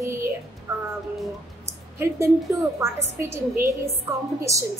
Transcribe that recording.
We help them to participate in various competitions.